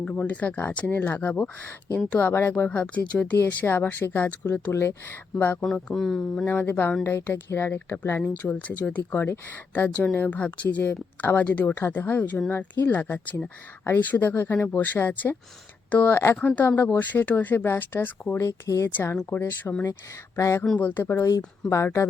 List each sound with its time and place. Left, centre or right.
0.0 s speech: left
2.6 s speech: centre
3.3 s speech: left
4.7 s speech: left
5.9 s speech: centre
6.3 s speech: left
8.4 s speech: left
16.6 s speech: left
18.4 s speech: left
20.7 s speech: left